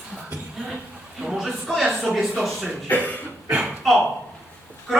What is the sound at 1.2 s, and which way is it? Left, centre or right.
A man's voice, centre.